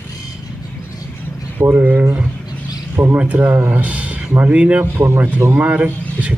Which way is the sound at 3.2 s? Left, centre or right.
Right.